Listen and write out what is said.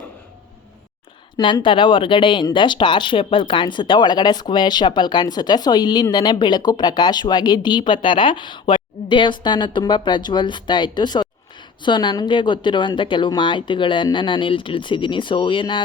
ನಂತರ ಹೊರಗಡೆಯಿಂದ ಸ್ಟಾರ್ ಶೇಪಲ್ಲಿ ಕಾಣಿಸುತ್ತೆ, ಒಳಗಡೆ ಸ್ಕ್ವೇರ್ ಶೇಪಲ್ಲಿ ಕಾಣಿಸುತ್ತೆ. ಸೊ ಇಲ್ಲಿಂದನೇ ಬೆಳಕು ಪ್ರಕಾಶವಾಗಿ ದೀಪ ಥರ ದೇವಸ್ಥಾನ ತುಂಬ ಪ್ರಜ್ವಲಿಸ್ತಾ ಇತ್ತು. ಸೊ ನನಗೆ ಗೊತ್ತಿರುವಂಥ ಕೆಲವು ಮಾಹಿತಿಗಳನ್ನು ನಾನು ಇಲ್ಲಿ ತಿಳಿಸಿದ್ದೀನಿ. ಸೊ.